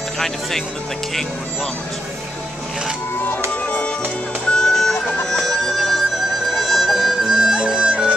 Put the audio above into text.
The kind of thing that the king would want. Yeah.